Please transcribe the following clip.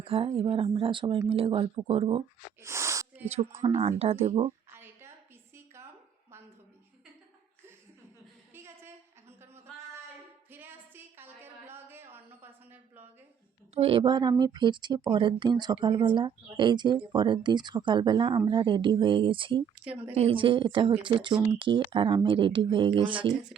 এবার আমরা সবাই মিলে গল্প করব, কিছুক্ষণ আড্ডা দেব। আর এটা পিসি কাম বান্ধবী। ঠিক আছে, এখনকার মতো ফিরে আসছি কালকের ব্লগে, অন্নপ্রাশনের ব্লগে। তো এবার আমি ফিরছি পরের দিন সকালবেলা। এই যে পরের দিন সকালবেলা আমরা রেডি হয়ে গেছি। এই যে এটা হচ্ছে চুমকি আর আমি রেডি হয়ে গেছি।